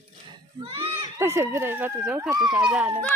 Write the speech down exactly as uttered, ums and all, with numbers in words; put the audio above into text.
To se berai ba tu jo kha tu sa ja no.